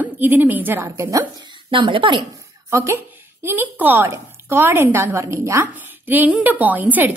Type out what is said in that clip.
ഇതിന് major arc എന്നും നമ്മൾ പറയും. ഓക്കെ, ഇനി കോഡ് എന്താന്ന് പറഞ്ഞു കഴിഞ്ഞാൽ രണ്ട് പോയിന്റ്സ് എടുത്തു.